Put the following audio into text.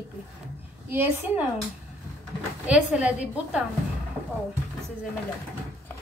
E esse não. Esse ele é de botão. Ó, pra vocês verem melhor.